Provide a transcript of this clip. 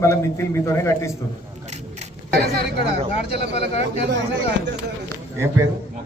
మళ్ళీ మిత్తిలు మీతోనే కట్టిస్తున్నారు. ఏం పేరు?